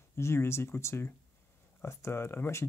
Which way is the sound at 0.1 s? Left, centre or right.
Left.